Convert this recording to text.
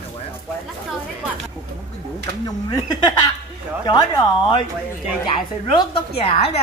Cái Vũ Cẩm Nhung đi. Chết rồi, chị chạy sẽ rớt tóc giả.